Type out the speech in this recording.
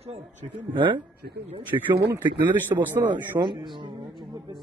He? Çekiyorum oğlum, tekneler işte baksana şu an.